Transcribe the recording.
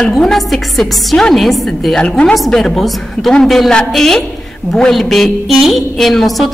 Algunas excepciones de algunos verbos donde la E vuelve I y nosotros.